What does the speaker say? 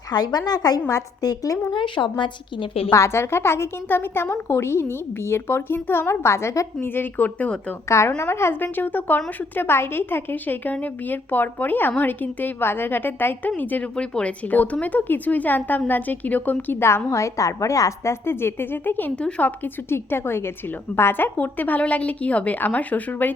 খাই বা না খাই, মাছ দেখলে মনে হয় সব মাছই কিনে ফেলি। বাজারঘাট আগে কিন্তু আমি তেমন করিনি, বিয়ের পর কিন্তু আমার বাজারঘাট নিজেরই করতে হতো, কারণ আমার হাজব্যান্ড যেহেতু কর্মসূত্রে বাইরেই থাকে, সেই কারণে বিয়ের পর পরই আমার কিন্তু এই বাজারঘাটের দায়িত্ব নিজের উপরই পড়েছিল। প্রথমে তো কিছুই জানতাম না যে কিরকম কি দাম হয়, তারপরে আস্তে আস্তে যেতে যেতে কিন্তু সবকিছু ঠিকঠাক হয়ে গেছিল। বাজার করতে ভালো লাগলে কি হবে, আমার শ্বশুরবাড়ি।